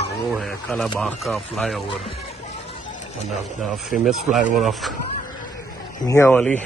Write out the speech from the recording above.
वो है कालाबाग का flyover, one of the famous flyover of Mianwali.